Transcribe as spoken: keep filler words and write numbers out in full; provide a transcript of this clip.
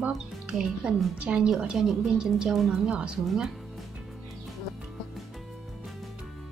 Bóp cái phần chai nhựa cho những viên trân châu nó nhỏ xuống nhé.